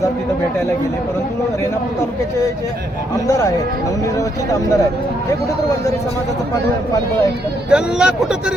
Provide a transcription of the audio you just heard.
तिथं भेटायला गेले, परंतु रेणापूर तालुक्याचे जे आमदार आहेत, नवनिर्वाचित आमदार आहेत, हे कुठेतरी वंजारी समाजाचं पाठबळ आहेत का? त्यांना कुठंतरी.